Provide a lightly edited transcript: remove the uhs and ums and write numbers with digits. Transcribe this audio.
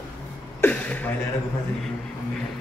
वाइलारा गुफा से निकलो।